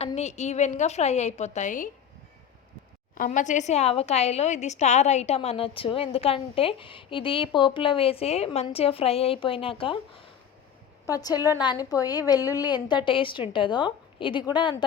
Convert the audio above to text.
అన్నీ ఈవెన్గా ఫ్రై అయిపోతాయి. అమ్మ చేసే ఆవకాయలో ఇది స్టార్ ఐటమ్ అనొచ్చు. ఎందుకంటే ఇది పోపులో వేసి మంచిగా ఫ్రై అయిపోయినాక పచ్చడిలో నానిపోయి వెల్లుల్లి ఎంత టేస్ట్ ఉంటుందో ఇది కూడా అంత.